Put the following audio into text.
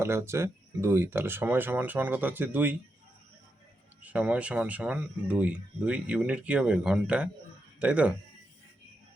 তাহলে হচ্ছে 2। তাহলে সময় সমান সমান কত হচ্ছে? 2। সময় সমান সমান 2। 2 ইউনিট কী হবে? ঘন্টা, তাই তো?